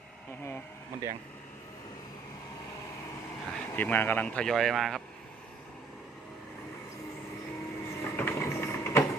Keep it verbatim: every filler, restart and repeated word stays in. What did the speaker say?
โอ้โหมันแดง อ่ะทีมงานกำลังทยอยมาครับ